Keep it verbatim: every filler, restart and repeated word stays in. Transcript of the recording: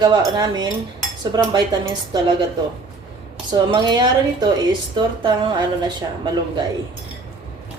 Gawa namin, sobrang vitamins talaga to. So, ang mangyayari nito is tortang ano na siya, malunggay.